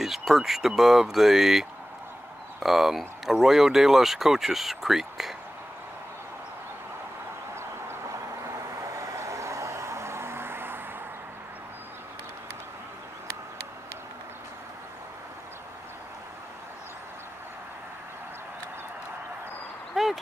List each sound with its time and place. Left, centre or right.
0.0 s speech: centre
8.5 s vehicle: right
20.0 s a sound: centre